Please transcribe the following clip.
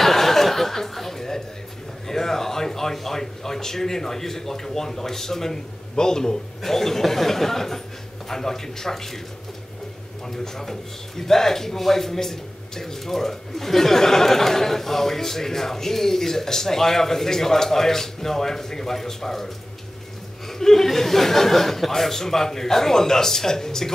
Got me there, Dave. Yeah, I tune in. I use it like a wand. I summon Voldemort. Voldemort, and I can track you on your travels. You better keep him away from Mr. Tickles Fedora. Oh, you see now. He is a snake. I have a thing about. I have a thing about your sparrow. I have some bad news. Everyone does. It's a